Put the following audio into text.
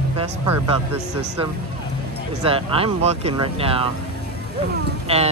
Best part about this system is that I'm looking right now and